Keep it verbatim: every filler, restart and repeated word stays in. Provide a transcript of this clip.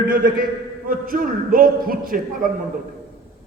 Video দেখে প্রচুর লোক খুঁজছে পালান মণ্ডলকে।